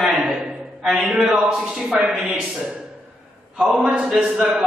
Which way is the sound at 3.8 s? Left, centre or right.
Centre.